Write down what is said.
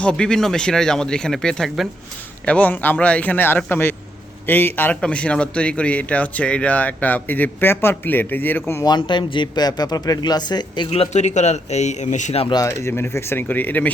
বিভিন্ন মেশিনারিজ আমাদের এখানে পেয়ে থাকবেন। এবং আমরা এখানে আরেকটা মেশিন আমরা তৈরি করি, এটা হচ্ছে এটা একটা এই যে পেপার প্লেট, এই যে এরকম ওয়ান টাইম যে পেপার প্লেটগুলো আছে এগুলো তৈরি করার এই মেশিন আমরা এই যে ম্যানুফ্যাকচারিং করি। এটা।